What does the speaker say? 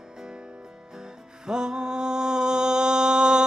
For.